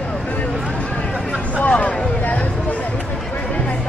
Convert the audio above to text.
Whoa.